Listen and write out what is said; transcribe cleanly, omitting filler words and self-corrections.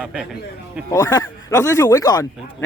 เพราะว่าเราซื้อถูกไว้ก่อน